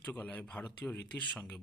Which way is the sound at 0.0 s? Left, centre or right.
Left.